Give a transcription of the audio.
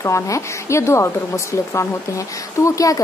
है या दो outer most electron होते हैं। तो वो क्या